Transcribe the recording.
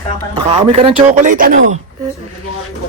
Nakaamoy ka ng chocolate, ano?